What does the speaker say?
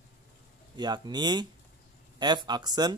Yakni F aksen.